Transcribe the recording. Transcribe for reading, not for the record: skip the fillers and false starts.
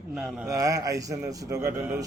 না, না। হ্যাঁ, আইছেন ছোটখাটো।